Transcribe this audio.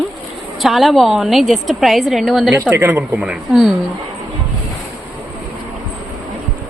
చాలా బాగున్నాయి. Just price 200 mistake అని కొనుక్కోమనండి.